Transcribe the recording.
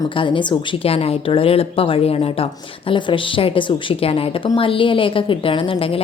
നമുക്കതിനെ സൂക്ഷിക്കാനായിട്ടുള്ളൊരു എളുപ്പ വഴിയാണ് കേട്ടോ. നല്ല ഫ്രഷായിട്ട് സൂക്ഷിക്കാനായിട്ട്. അപ്പം മല്ലിയിലയൊക്കെ കിട്ടുകയാണെന്നുണ്ടെങ്കിൽ.